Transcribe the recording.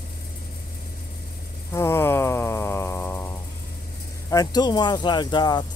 Oh. And 2 months like that.